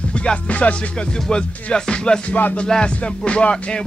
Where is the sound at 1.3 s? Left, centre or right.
Left.